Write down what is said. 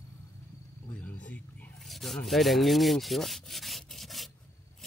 Đây đang nghiêng nghiêng xíu ạ.